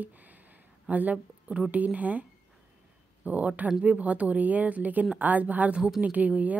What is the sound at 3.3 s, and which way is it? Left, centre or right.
Speech, right.